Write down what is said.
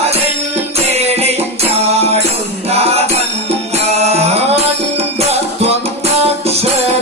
തെളിഞ്ഞാടുന്ന. 51.